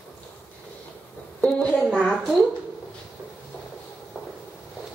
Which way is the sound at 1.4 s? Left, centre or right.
Centre.